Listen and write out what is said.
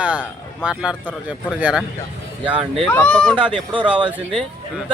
మాట్లాడుతారు చెప్పురు జరా. యా అండి, తప్పకుండా అది ఎప్పుడో రావాల్సింది. ఇంత.